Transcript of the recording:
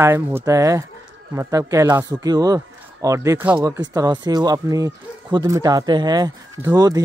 Time होता है मतलब कैलाशों की ओर, और देखा होगा किस तरह से वो अपनी खुद मिटाते हैं, धो।